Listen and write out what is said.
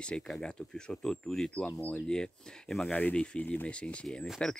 Sei cagato più sotto tu di tua moglie e magari dei figli messi insieme. Perché?